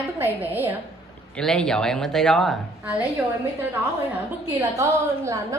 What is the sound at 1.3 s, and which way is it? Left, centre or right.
A woman's voice, centre.